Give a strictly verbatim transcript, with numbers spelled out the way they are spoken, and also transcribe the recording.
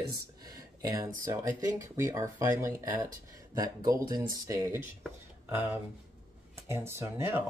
And so I think we are finally at that golden stage. Um, and so now